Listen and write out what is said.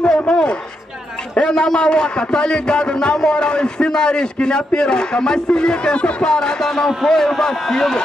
Meu irmão, é na maloca, tá ligado? Na moral, esse nariz que nem a piroca. Mas se liga, essa parada não foi um vacilo.